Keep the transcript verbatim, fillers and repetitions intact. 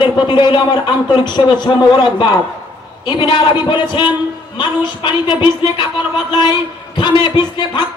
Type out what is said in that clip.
প্রতি রইল আমার আন্তরিক শুভেচ্ছা মোবারকবাদ। ইবনে আরবি বলেছেন, মানুষ পানিতে ভিজলে কাপড় বদলায়, ঘামে ভিজলে ভাত।